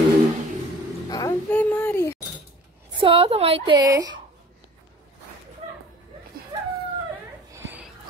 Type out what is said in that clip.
Ave Maria. Solta, Maitê.